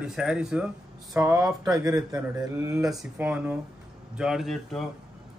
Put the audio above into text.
Saris soft ಆಗಿರುತ್ತೆ ನೋಡಿ, ಎಲ್ಲ ಸಿಫಾನು, ಜಾರ್ಜೆಟ್ಟು.